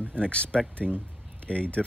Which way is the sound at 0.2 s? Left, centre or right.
Left.